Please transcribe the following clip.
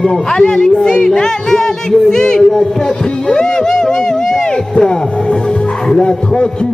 Allez Alexis, allez Alexis. La quatrième candidate, la tranquille.